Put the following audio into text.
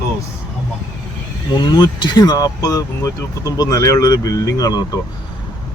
340 339 നിലയുള്ളൊരു building ആണ് കേട്ടോ.